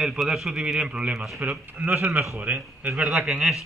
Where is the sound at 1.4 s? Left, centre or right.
Right.